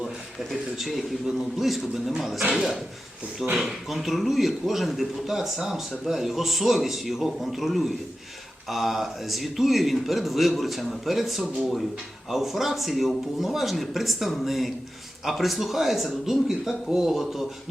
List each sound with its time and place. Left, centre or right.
0.0 s a man's voice: centre